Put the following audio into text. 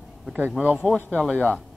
Dat kan ik me wel voorstellen, ja.